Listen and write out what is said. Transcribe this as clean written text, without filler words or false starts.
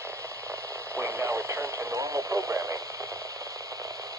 We now return to normal programming.